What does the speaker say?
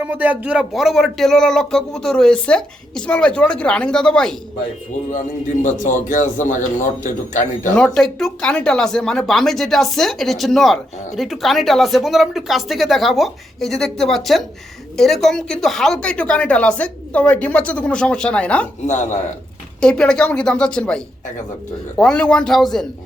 এর মধ্যে এক জোড়া বড় বড় টেলোলা লক্ষ কবুতর রয়েছে। ইসমাইল ভাই, জোড়াটা কি রানিং দাদা ভাই? ভাই, ফুল রানিং, ডিম বাচ্চা ওকে আছে, মাগের নটটা একটু কানিটা। নরটা একটু কানিটাল আছে, মানে বামে যেটা আছে এটা হচ্ছে নর, এটা একটু কানিটাল আছে। বন্ধুরা, আমি একটু কাছ থেকে দেখাবো। এই যে দেখতে পাচ্ছেন, এরকম কিন্তু হালকা একটু কানিটাল আছে। তবে ডিম বাচ্চা তো কোনো সমস্যা নাই না? না না। এই পেয়ারা কেমন কি দাম চাচ্ছেন ভাই? 1000 টাকা। অনলি 1000।